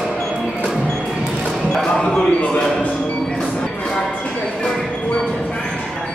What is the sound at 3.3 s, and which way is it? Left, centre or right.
Music, centre.